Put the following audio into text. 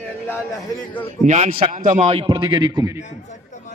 ഞാൻ ശക്തമായി പ്രതികരിക്കും.